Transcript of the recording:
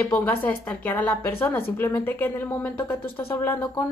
Te pongas a stalkear a la persona, simplemente que en el momento que tú estás hablando con